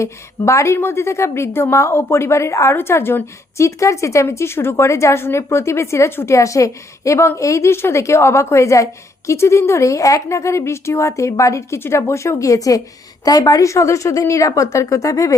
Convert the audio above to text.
বাড়ির মধ্যে থাকা বৃদ্ধ মা ও পরিবারের আরও চারজন চিৎকার চেঁচামেচি শুরু করে, যা শুনে প্রতিবেশীরা ছুটে আসে এবং এই দৃশ্য দেখে অবাক হয়ে যায়। কিছুদিন ধরেই এক নাগাড়ে বৃষ্টি হওয়াতে বাড়ির কিছুটা বসেও গিয়েছে। তাই বাড়ির সদস্যদের নিরাপত্তার কথা ভেবে।